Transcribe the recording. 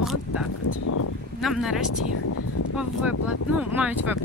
От так от. Нам нарешті їх мають виплатити.